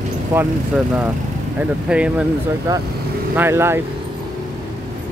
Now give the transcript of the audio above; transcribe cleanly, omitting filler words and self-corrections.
Fun and entertainment like that, nightlife.